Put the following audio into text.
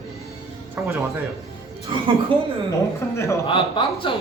참고 좀 하세요. 저거는 너무 큰데요. 아, 빵점.